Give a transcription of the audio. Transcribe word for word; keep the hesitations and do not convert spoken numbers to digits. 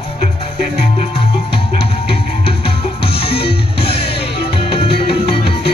(no speech)